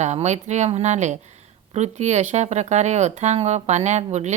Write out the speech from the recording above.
मैत्रेय म्हणाले, पृथ्वी अशा प्रकारे अथांग पाण्यात बुडली.